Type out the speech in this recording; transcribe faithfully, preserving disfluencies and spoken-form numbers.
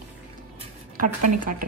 Cut பண்ணி காட்டுறேன்.